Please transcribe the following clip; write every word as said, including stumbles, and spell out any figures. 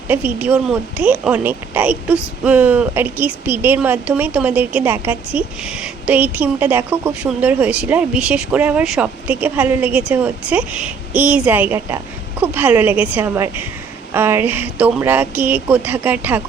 একটা ভিডিওর মধ্যে অনেকটা একটু আর কি স্পিডের মাধ্যমে তোমাদেরকে দেখাচ্ছি। তো এই থিমটা দেখো খুব সুন্দর হয়েছিল। আর বিশেষ করে আমার সব থেকে ভালো লেগেছে হচ্ছে এই জায়গাটা, খুব ভালো লেগেছে আমার। আর তোমরা কে কোথাকার ঠাকুর।